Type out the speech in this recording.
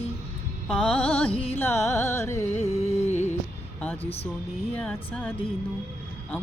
पाहिला रे, आज सोनियाचा दिनू.